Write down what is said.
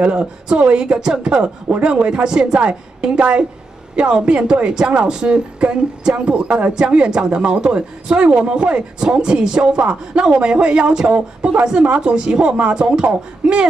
了。作为一个政客，我认为他现在应该要面对江老师跟江院长的矛盾，所以我们会重启修法。那我们也会要求，不管是马主席或马总统面。